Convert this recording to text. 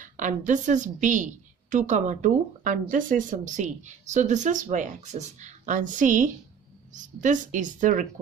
and this is B 2 comma 2, and this is some C. So this is y-axis, and see, this is the required.